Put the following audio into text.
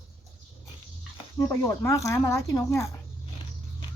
มีประโยชน์มากนะมะระขี้นกเนี่ย